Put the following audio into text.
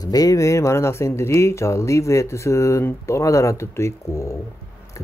매일매일 많은 학생들이, 자, leave의 뜻은 떠나다라는 뜻도 있고, 그